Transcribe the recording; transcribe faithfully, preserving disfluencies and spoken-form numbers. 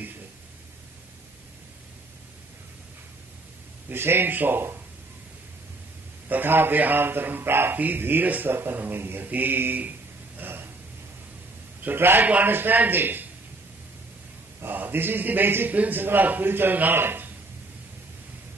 Way. The same soul. Tatha dehantaram prapti dhirastatra muhyati. So try to understand this. Uh, this is the basic principle of spiritual knowledge.